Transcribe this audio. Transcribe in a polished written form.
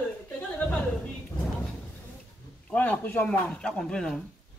Quelqu'un ne veut pas le riz. Quand on accouche moi, tu as compris, non?